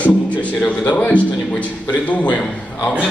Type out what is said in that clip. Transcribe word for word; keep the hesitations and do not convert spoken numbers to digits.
Ну что, Серега, давай что-нибудь придумаем. А у меня